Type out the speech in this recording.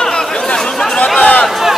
영사 선수 들어왔다.